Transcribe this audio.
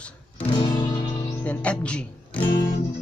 Then F, G.